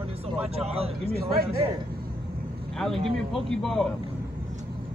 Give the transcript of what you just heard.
So watch y'all. Give me a right there. Alan, give me a Pokeball.